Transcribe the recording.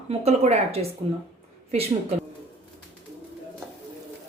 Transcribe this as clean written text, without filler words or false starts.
ముక్కలు కూడా యాడ్ చేసుకుందాం, ఫిష్ ముక్కలు.